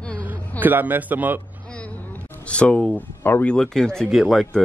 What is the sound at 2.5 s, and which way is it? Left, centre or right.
Speech, centre.